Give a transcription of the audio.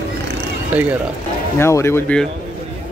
सही कह रहा। यहाँ हो रही कुछ भीड़।